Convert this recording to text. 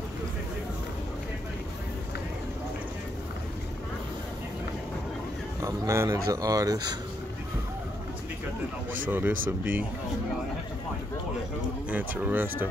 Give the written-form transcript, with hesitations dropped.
I manage an artist, so this will be interesting.